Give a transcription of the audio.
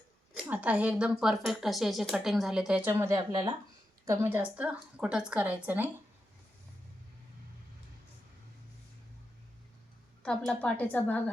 आता हे एकदम परफेक्ट अशी याची कटिंग झाली, तर याच्यामध्ये आपल्याला कमी जास्त कुठंच करायचं नाही. तर आपला पाठीचा भाग.